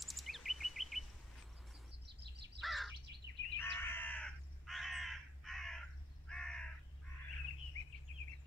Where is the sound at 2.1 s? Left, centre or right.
Right.